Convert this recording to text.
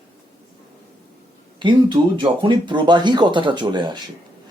কিন্তু যখনই প্রবাহী কথাটা চলে আসে,